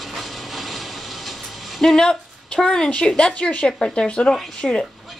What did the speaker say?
Dude, now turn and shoot. That's your ship right there, so don't shoot it.